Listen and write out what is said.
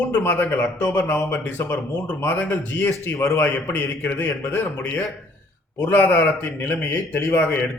3 மாதங்கள் October, November, December 3 மாதங்கள் GST வருவாய் எப்படி இருக்கிறது என்பது நம்முடைய பொருளாதாரத்தின் நிலைமையை தெளிவாக எடுத்து.